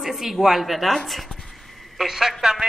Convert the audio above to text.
Es igual, ¿verdad? Exactamente.